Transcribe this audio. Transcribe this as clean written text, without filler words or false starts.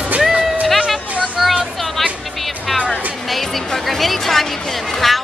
And I have 4 girls, so I like them to be empowered. Amazing program. Anytime you can empower.